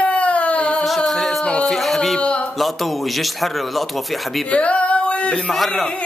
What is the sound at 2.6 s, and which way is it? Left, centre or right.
A man's voice, centre.